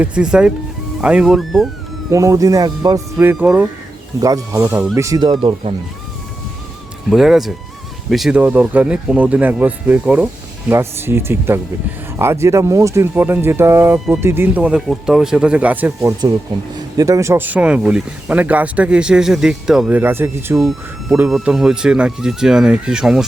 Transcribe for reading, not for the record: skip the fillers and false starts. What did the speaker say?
Pesticide আমি বলবো 15 দিনে একবার স্প্রে করো, গাছ ভালো থাকবে, বেশি দেওয়ার দরকার নেই, বোঝা গেছে? বেশি দেওয়ার দরকার নেই, 15 দিনে একবার স্প্রে করো, গাছ ঠিক থাকবে। আর যেটা মোস্ট ইম্পর্ট্যান্ট, যেটা প্রতিদিন তোমাদের করতে হবে, সেটা হচ্ছে গাছের পর্যবেক্ষণ, যেটা আমি সবসময় বলি, মানে গাছটাকে এসে এসে দেখতে হবে গাছে কিছু পরিবর্তন হয়েছে না কিছু, মানে কিছু সমস্যা।